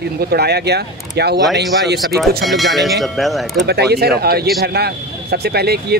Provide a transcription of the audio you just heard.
इनको तोड़ाया गया, क्या हुआ नहीं हुआ, ये सभी कुछ हम लोग जानेंगे। तो बताइए सर, ये धरना सबसे पहले कि ये